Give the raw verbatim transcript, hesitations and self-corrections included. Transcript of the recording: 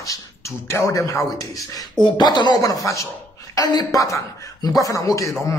To tell them how it is. O pattern ọbụla fashion, any pattern, ngwafa na nwoke nọ mma.